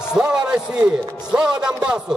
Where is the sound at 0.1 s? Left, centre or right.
Centre.